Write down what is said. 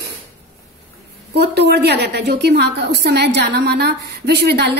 को तोड़ दिया गया था, जो कि वहां का उस समय जाना माना विश्वविद्यालय।